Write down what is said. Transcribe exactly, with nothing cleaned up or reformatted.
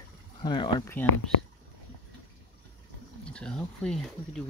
hundred R P Ms. So hopefully we could do.